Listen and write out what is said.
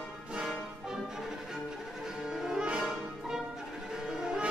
(no speech)